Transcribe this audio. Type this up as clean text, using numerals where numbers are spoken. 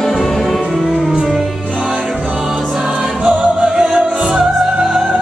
Leide Rosa, home again, Rosa.